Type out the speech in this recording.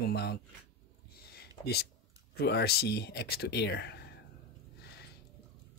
Mount this CruRC X2 Air.